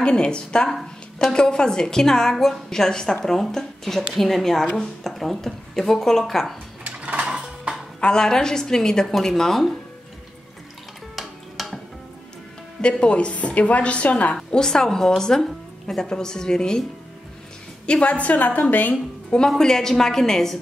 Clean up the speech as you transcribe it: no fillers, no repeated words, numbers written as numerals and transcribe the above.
Magnésio, tá? Então, o que eu vou fazer? Aqui na água, já está pronta, que já tem, né, minha água, tá pronta. Eu vou colocar a laranja espremida com limão. Depois, eu vou adicionar o sal rosa, vai dar pra vocês verem aí. E vou adicionar também uma colher de magnésio.